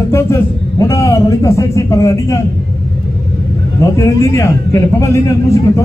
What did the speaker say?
Entonces, una rolita sexy para la niña. No tiene línea, que le ponga línea al músico entonces.